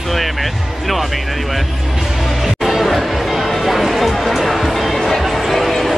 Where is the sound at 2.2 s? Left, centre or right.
Centre.